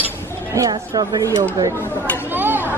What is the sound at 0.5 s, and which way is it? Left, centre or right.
Speech, right.